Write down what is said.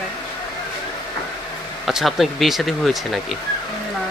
আচ্ছা, আপনার কি বিয়ে শাদী হয়েছে নাকি? না।